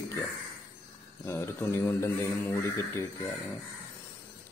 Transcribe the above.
വയ്ക്കുക, ഒരു തുണി കൊണ്ട് എന്തെങ്കിലും മൂടി കെട്ടി വെക്കുക, അല്ലെങ്കിൽ.